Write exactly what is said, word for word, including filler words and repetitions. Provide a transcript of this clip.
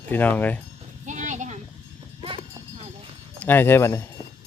พี่น้องเอ้ย ใช่อ้ายได้หำ อ้ายได้ อ้ายใช่บัดนี้